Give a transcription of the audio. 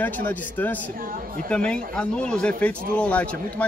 Na distância e também anula os efeitos do low light. É muito mais